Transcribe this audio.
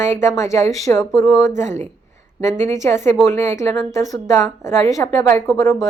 एकदा माझे आयुष्य पूर्ववत झाले. नंदिनीचे असे बोलणे ऐकल्यानंतर सुद्धा राजेश आपल्या बायकोबरोबर.